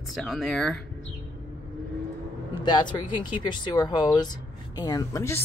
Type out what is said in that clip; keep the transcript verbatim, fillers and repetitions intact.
It's down there. That's where you can keep your sewer hose. And let me just